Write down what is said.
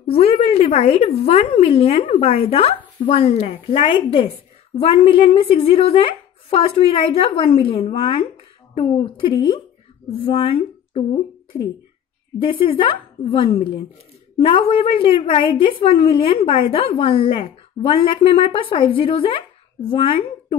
We will divide 1 million by the 1 lakh like this. 1 million में 6 zeros हैं. First we write the 1 million. 1 2 3 1 2 3. This is the 1 million. Now we will divide this 1 million by the 1 lakh. 1 lakh में हमारे पास 5 zeros हैं. 1 2.